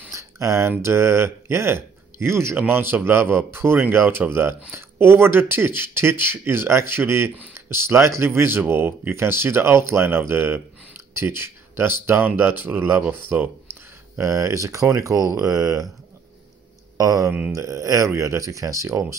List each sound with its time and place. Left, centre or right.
0.1 s speech: right
14.2 s speech: right
16.9 s speech: right